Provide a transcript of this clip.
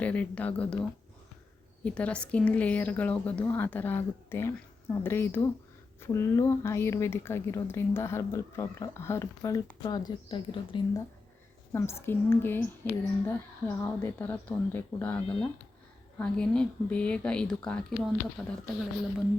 Red ಆಗೋದು, ಈ ಥರ ಸ್ಕಿನ್ ಲೇಯರ್ಗಳು ಹೋಗೋದು, ಆ ಥರ ಆಗುತ್ತೆ. ಆದರೆ ಇದು ಫುಲ್ಲು ಆಯುರ್ವೇದಿಕ್ ಆಗಿರೋದ್ರಿಂದ, ಹರ್ಬಲ್ ಪ್ರಾಜೆಕ್ಟ್ ಆಗಿರೋದ್ರಿಂದ ನಮ್ಮ ಸ್ಕಿನ್ಗೆ ಇದರಿಂದ ಯಾವುದೇ ಥರ ತೊಂದರೆ ಕೂಡ ಆಗೋಲ್ಲ. ಹಾಗೆಯೇ ಬೇಗ ಇದಕ್ಕೆ ಹಾಕಿರುವಂಥ ಪದಾರ್ಥಗಳೆಲ್ಲ ಬಂದು.